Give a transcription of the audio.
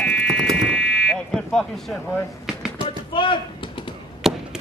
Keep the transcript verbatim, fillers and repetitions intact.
Hey, good fucking shit, boys. Five.